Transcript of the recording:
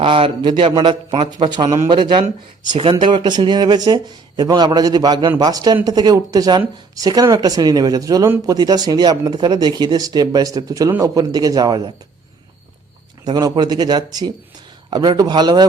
আর যদি আপনারা 5 বা 6 নম্বরে যান, সেখান থেকেও একটা সিঁড়ি নেমেছে, এবং আপনারা যদি বাগনান বাস স্ট্যান্ড থেকে উঠতে চান, সেখানেও একটা সিঁড়ি নেমেছে। তো চলুন প্রতিটা সিঁড়ি আপনাদের কাছে দেখিয়ে দিই step by step. তো চলুন ওপরের দিকে যাওয়া যাক। দেখুন ওপরের দিকে যাচ্ছি, আপনারা একটু ভালোভাবে।